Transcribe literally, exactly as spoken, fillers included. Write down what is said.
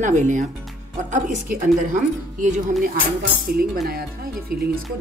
बेलें आप। और अब इसके अंदर हम ये जो हमने आलू का फिलिंग बनाया था, ये फिलिंग इसको।